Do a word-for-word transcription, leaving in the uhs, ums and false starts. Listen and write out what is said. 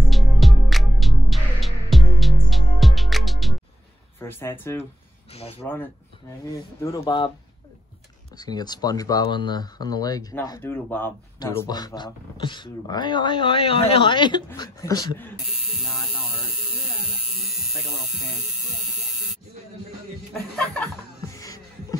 First tattoo. Let's run it. Right here. Doodle Bob. It's gonna get SpongeBob on the on the leg. No, Doodle Bob. Not Doodle Bob. SpongeBob. Doodle Bob. Aye, aye, aye, aye, aye. No, it don't hurt. It's like a little pinch.